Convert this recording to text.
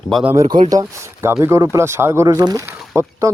বাদামের খোলটা গাভী গরু প্লাস ষাঁড় গরুর জন্য অত্যন্ত।